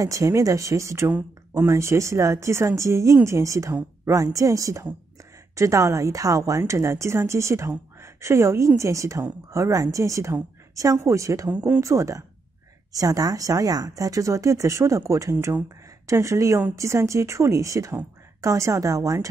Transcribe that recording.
在前面的学习中，我们学习了计算机硬件系统、软件系统，知道了一套完整的计算机系统是由硬件系统和软件系统相互协同工作的。小达、小雅在制作电子书的过程中，正是利用计算机处理系统高效地完成。